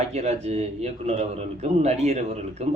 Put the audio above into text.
பாக்கியராஜ் இயக்குனர் அவர்களுக்கும் நடிகர் அவர்களுக்கும்.